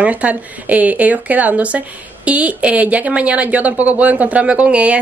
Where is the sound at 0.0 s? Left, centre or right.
Centre.